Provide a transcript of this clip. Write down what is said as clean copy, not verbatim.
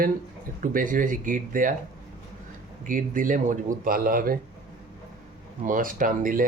একটু বেশি বেশি গিট দেয়া, গিট দিলে মজবুত ভালো হবে, মাছ টান দিলে।